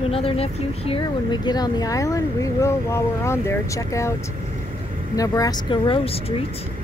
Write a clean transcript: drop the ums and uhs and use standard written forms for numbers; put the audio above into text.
Another nephew here. When we get on the island, we will, while we're on there, check out Nebraska Rose Street.